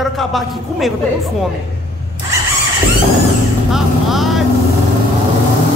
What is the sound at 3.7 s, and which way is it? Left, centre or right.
Vehicle, centre.